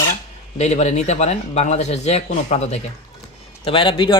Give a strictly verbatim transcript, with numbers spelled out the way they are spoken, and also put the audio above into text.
Delivery নিতে পারেন বাংলাদেশের যে কোনো প্রান্ত থেকে। তো ভাইরা, ভিডিও।